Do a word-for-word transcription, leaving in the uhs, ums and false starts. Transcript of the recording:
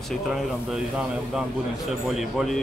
Se i treniram da iz dana u dan budem sve bolji i bolji.